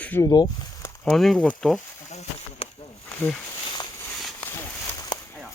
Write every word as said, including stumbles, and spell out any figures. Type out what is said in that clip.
너? 아닌 것 같다. 그래.